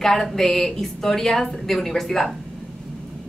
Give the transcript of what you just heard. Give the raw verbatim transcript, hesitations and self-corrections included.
De historias de universidad.